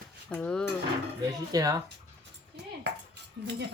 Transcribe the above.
Sib ceg os.